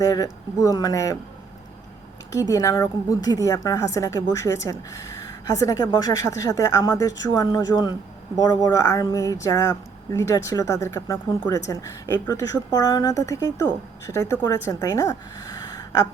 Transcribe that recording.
মানে কি দিয়ে, নানা রকম বুদ্ধি দিয়ে আপনারা হাসিনাকে বসিয়েছেন। হাসিনাকে বসার সাথে সাথে আমাদের 54 জন বড় বড় আর্মির যারা লিডার ছিল তাদেরকে আপনারা খুন করেছেন। এই প্রতিশোধ পরায়ণতা থেকেই তো, সেটাই তো করেছেন, তাই না?